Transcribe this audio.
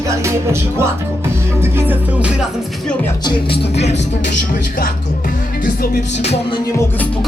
Gali nie będzie gładko. Gdy widzę twe łzy razem z krwią, jak cierpisz, to wiem, że to musi być hardcore. Gdy sobie przypomnę, nie mogę spokojnie.